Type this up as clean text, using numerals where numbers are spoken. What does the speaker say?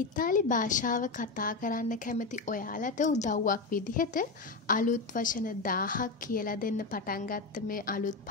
ඉතාලි භාෂාව කතා කරන්න කැමති ඔයාලට උදව්වක් විදිහට අලුත් වචන 1000ක් කියලා දෙන්න පටන් ගත්ත මේ අලුත්.